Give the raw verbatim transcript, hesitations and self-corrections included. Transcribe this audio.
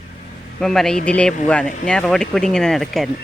ഇപ്പം പറയും ഇതിലേ പോവാന്ന്. ഞാൻ റോഡിൽ കൂടി ഇങ്ങനെ നടക്കായിരുന്നു.